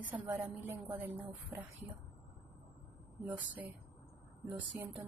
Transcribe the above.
Salvará mi lengua del naufragio. Lo sé, lo siento.